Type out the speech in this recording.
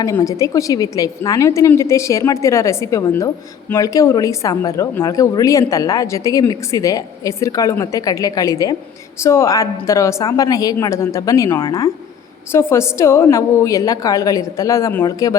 ನಿಮ್ಮ ಜೊತೆ ಖುಷಿ ವಿತ್ ಲೈಫ್. ನಾನಿವತ್ತು ನಿಮ್ಮ ಜೊತೆ ಶೇರ್ ಮಾಡ್ತಿರೋ ರೆಸಿಪಿ ಒಂದು ಮೊಳಕೆ ಹುರುಳಿ ಸಾಂಬಾರು. ಮೊಳಕೆ ಹುರುಳಿ ಅಂತಲ್ಲ, ಜೊತೆಗೆ ಮಿಕ್ಸ್ ಇದೆ, ಹೆಸ್ರು ಕಾಳು ಮತ್ತು ಕಡಲೆಕಾಳಿದೆ. ಸೊ ಅದರ ಸಾಂಬಾರನ್ನ ಹೇಗೆ ಮಾಡೋದು ಅಂತ ಬನ್ನಿ ನೋಡೋಣ. ಸೊ ಫಸ್ಟು ನಾವು ಎಲ್ಲ ಕಾಳುಗಳಿರುತ್ತಲ್ಲ, ಅದನ್ನ ಮೊಳಕೆ.